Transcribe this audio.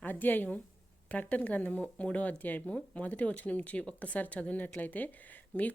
అధ్యాయం ప్రకటన గ్రంథము 3వ అధ్యాయము మొదటి వచనం నుంచి ఒక్కసారి చదివినట్లయితే మీకు.